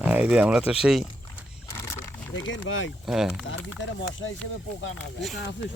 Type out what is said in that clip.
এই রে, আমরা তো সেই দেখেন ভাই, হ্যাঁ, তার ভিতরে মশলা হিসেবে পোকা না যায়।